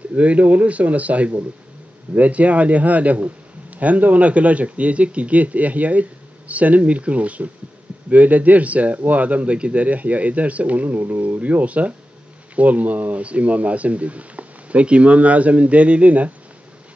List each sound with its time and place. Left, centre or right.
0.1 s a man's voice: right